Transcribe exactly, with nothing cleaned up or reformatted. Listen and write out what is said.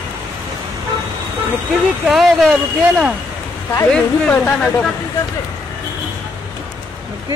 निक्की जी, क्या हो गया? रुकिए ना। काय नहीं पळता मॅडम. निक्की.